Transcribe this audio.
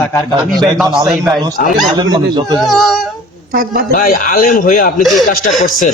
আমি ভাই মাপ চাই ভাই। আলেম মানুষ যত ভাই, আলেম হয়ে আপনি যে কাজটা করছেন।